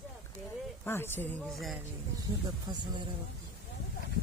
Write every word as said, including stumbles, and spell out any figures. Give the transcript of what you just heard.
Bahçenin güzelliği. Şurada pazılara bakın.